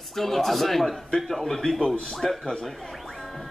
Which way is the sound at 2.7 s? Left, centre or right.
Centre.